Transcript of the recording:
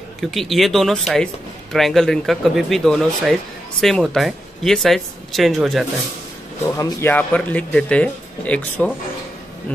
क्योंकि ये दोनों size triangle ring का कभी भी दोनों साइज सेम होता है, ये साइज चेंज हो जाता है। तो हम यहाँ पर लिख देते हैं 100।